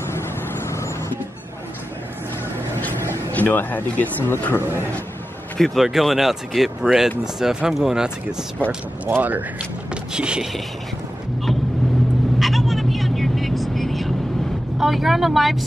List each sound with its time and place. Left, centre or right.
0.1 s vehicle: left
3.3 s speech: left
4.6 s a man's voice: right
5.6 s speech: centre
8.6 s speech: right
10.1 s speech: centre
12.4 s vehicle: centre
14.8 s speech: centre